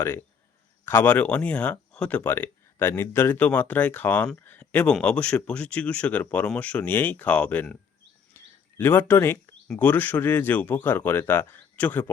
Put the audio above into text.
পারে, খাবারে অনীহা হতে পারে। তাই নির্ধারিত মাত্রায় খাওয়ান এবং অবশ্যই পশু চিকিৎসকের পরামর্শ নিয়েই খাওয়াবেন। লিভার টনিক গরুর শরীরে যে উপকার করে তা চোখে।